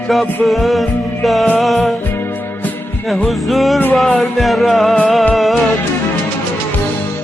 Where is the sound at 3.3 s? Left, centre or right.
Centre.